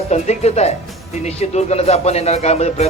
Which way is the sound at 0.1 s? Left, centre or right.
Left.